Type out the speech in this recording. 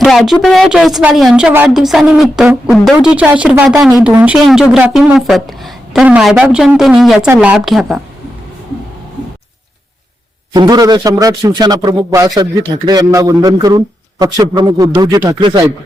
राजूभैया जयस्वाल यांच्या वाढदिवसानिमित्त उद्धवजीच्या आशीर्वादाने 200 एन्जिओग्राफी मोफत, तर मायबाप जनतेने याचा लाभ घ्यावा. हिंदू हृदय सम्राट शिवसेना प्रमुख बाळासाहेबजी ठाकरे यांना वंदन करून पक्षप्रमुख उद्धवजी ठाकरे साहेब.